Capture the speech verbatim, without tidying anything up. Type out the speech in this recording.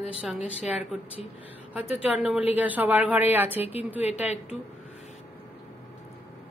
সঙ্গে শেয়ার করছি। হয়তো চন্দ্রমল্লিকা সবার ঘরেই আছে, কিন্তু এটা একটু।